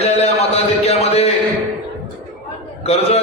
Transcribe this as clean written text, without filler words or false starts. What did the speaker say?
मताधिक्यामध्ये Karjat.